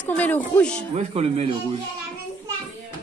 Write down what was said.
Est-ce qu'on met le rouge? Où est-ce qu'on le met le rouge?